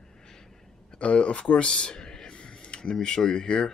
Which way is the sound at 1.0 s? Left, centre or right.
Left.